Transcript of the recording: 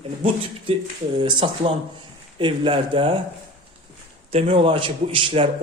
Yəni bu tipli satılan evlərdə demək olar ki, bu işlər.